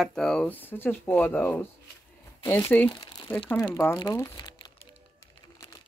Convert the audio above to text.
Got those. It's just 4 of those. And see, they come in bundles.